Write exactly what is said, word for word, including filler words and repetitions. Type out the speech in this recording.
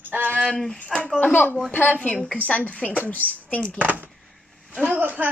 Um, I got, I got perfume because Santa thinks I'm stinky. I got perfume.